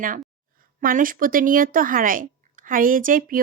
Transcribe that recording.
না। মানুষ প্রতিনিয়ত হারায়, হারিয়ে যায় প্রিয়।